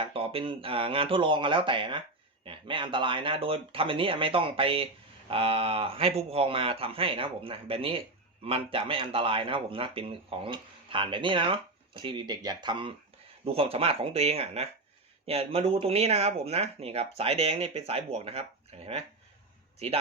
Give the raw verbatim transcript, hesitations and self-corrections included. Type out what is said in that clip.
ากต่อเป็นงานทดลองกันแล้วแต่นะเนี่ยไม่อันตรายนะ โดยทำแบบนี้ไม่ต้องไป ให้ผู้ปกครองมาทำให้นะผมนะแบบนี้มันจะไม่อันตรายนะผมนะเป็นของฐานแบบนี้นะเนาะที่เด็กอยากทำดูความสามารถของตัวเองอ่ะนะ เนี่ยมาดูตรงนี้นะครับผมนะนี่ครับสายแดงนี่เป็นสายบวกนะครับเห็นไหม สีดำ